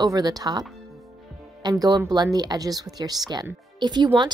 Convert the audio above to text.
over the top and go and blend the edges with your skin. If you want